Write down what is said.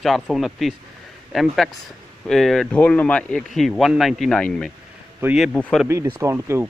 429 Ampex ढोल नुमा एक ही 199 में। तो ये बुफर भी डिस्काउंट के।